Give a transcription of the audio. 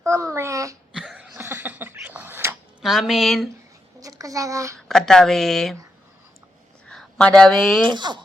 ആമേൻ. കർത്താവേ, മാതാവേ.